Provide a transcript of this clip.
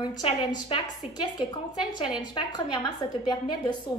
Un challenge pack, c'est qu'est-ce que contient le challenge pack? Premièrement, ça te permet de sauver